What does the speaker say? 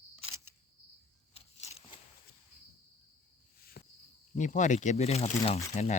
มีพ่อได้เก็บอยู่ด้วยครับพี่น้องเห็นไหม